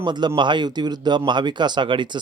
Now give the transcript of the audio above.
मधलं महायुतीविरुद्ध महाविकास आघाडीचं.